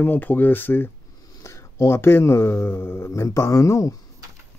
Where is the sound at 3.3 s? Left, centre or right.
Left.